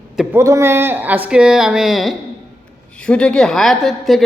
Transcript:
তো প্রথমে আজকে আমি সুজুকি হায়াতের থেকে।